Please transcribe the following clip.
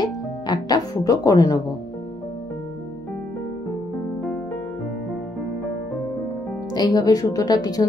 একটা ফুটো করে নেব। এইভাবে সুতোটা পিছন